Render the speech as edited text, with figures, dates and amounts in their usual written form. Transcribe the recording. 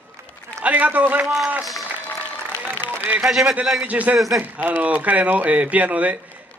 ありがとうございます。初めて来日してですね、彼のピアノで。